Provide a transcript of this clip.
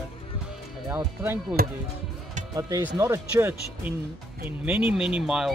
And how tranquil it is. But there is not a church in many, many miles.